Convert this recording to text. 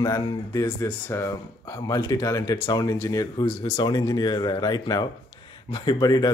And there's this multi-talented sound engineer who's sound engineer right now. My buddy does.